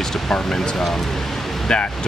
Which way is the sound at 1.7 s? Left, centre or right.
Left.